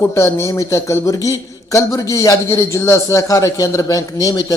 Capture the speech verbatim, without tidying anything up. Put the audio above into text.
ಒಕ್ಕೂಟ ನಿಯಮಿತ ಕಲಬುರಗಿ, ಕಲಬುರಗಿ ಯಾದಗಿರಿ ಜಿಲ್ಲಾ ಸಹಕಾರ ಕೇಂದ್ರ ಬ್ಯಾಂಕ್ ನಿಯಮಿತ.